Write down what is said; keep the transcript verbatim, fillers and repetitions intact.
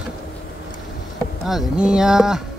Madre mía.